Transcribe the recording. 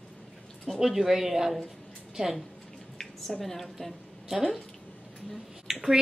What would you rate it out of 10? 7 out of 10. 7? Mm-hmm.